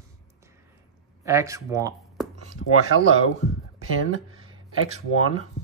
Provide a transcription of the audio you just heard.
X1. Well, hello, pin X1.